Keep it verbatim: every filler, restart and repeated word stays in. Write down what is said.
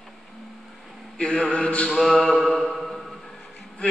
If it's love.